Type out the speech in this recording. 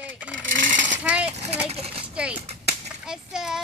Very easy. You just turn it to make it straight. And so.